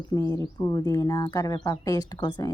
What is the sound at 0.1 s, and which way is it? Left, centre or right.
Speech, centre.